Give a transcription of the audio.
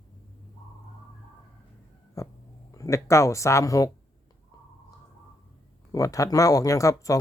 ครับ ได้ 936 งวดถัดมาออกยังครับ